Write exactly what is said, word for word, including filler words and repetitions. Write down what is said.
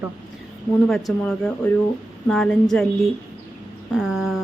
മൂന്ന് പച്ചമുളക്, ഒരു നാലഞ്ചല്ലി.